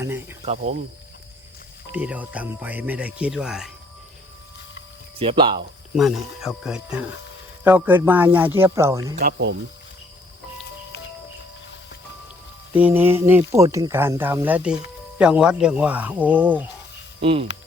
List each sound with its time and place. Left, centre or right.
0.0 s cricket: centre
1.9 s speech: centre
5.2 s speech: right
6.0 s speech: centre
9.1 s speech: right
12.7 s speech: centre
17.2 s speech: right